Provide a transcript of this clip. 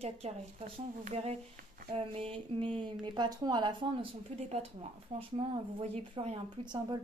4 carrés. De toute façon, vous verrez, mes patrons à la fin ne sont plus des patrons. Hein. Franchement, vous voyez plus rien, plus de symboles.